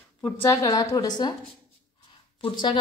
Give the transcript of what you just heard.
पुढचा गळा थोडंसं पुढचा.